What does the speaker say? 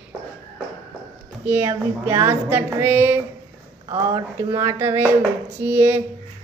ये अभी प्याज कट रहे हैं और टमाटर है, मिर्ची है।